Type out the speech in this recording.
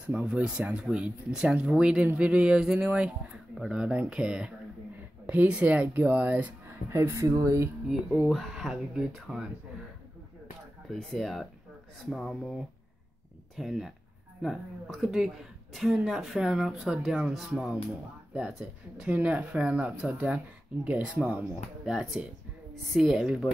My voice sounds weird. It sounds weird in videos anyway, but I don't care. Peace out, guys. Hopefully you all have a good time. Peace out. Smile more and turn that. No, I could do turn that frown upside down and smile more. That's it. Turn that frown upside down and go smile more. That's it. See you, everybody.